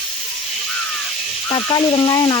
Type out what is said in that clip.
தக்காளி வெங்காயம்.